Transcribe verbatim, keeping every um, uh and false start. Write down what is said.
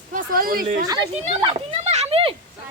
চল্লিশ। আমি তিন নম্বর, তিন নম্বর আমি।